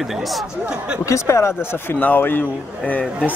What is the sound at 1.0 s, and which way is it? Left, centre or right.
Speech, left.